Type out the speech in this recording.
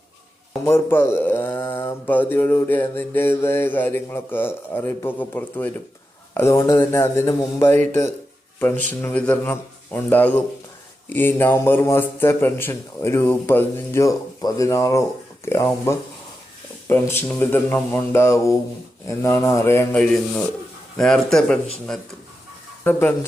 November പകുതിയോടുകൂടി അതിന്റേതായ കാര്യങ്ങളൊക്കെ അറിയിപ്പൊക്കെ പുറത്തു വരും. അതുകൊണ്ട് തന്നെ അതിന് മുമ്പായിട്ട് പെൻഷൻ വിതരണം ഉണ്ടാകും. ഈ നവംബർ മാസത്തെ പെൻഷൻ ഒരു 15-ഓ 16-ഓ ഒക്കെ ആകുമ്പോൾ പെൻഷൻ വിതരണം ഉണ്ടാകും എന്നാണ് അറിയാൻ കഴിയുന്നത്. നേരത്തെ പെൻഷൻ എത്തും. പെൻഷൻ.